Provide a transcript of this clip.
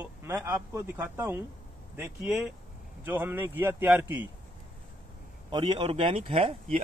मैं आपको दिखाता हूँ, देखिए जो हमने घिया तैयार की और ये ऑर्गेनिक है, ये।